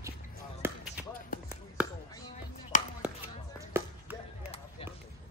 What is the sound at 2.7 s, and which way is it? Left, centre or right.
Chop, left.